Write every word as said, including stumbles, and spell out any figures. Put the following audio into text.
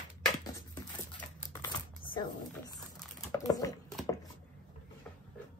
So this is it.